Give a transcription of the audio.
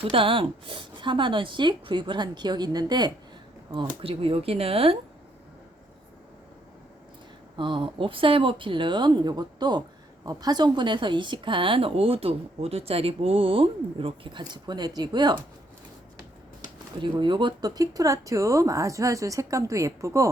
두당 4만원씩 구입을 한 기억이 있는데, 그리고 여기는 옵살모필름 요것도 파종분에서 이식한 5두짜리 모음 이렇게 같이 보내드리고요. 그리고 요것도 픽투라튬 아주 아주 색감도 예쁘고.